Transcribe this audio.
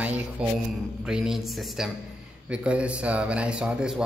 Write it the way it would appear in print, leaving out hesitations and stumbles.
My home drainage system, because when I saw this